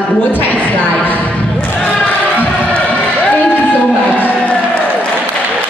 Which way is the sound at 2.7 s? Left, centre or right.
Left.